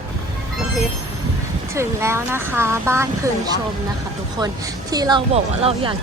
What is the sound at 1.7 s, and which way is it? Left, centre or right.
Speech, centre.